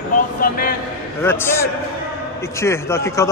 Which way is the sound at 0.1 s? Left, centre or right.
Left.